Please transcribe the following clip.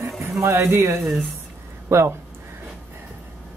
My idea is, well,